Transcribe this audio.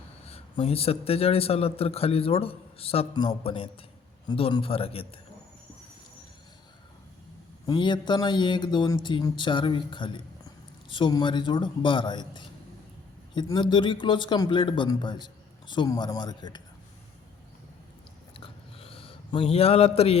मग ही 47 आला तर खाली जोड 7 9 पण येते, दोन फरक येते. मग येताना 1 2 3 4 वीक खाली, सोमवारी जोड 12 येते. इथनं दुरी क्लोज कंप्लीट बंद पाहिजे सोमवार मार्केटला. मग ही आला तर.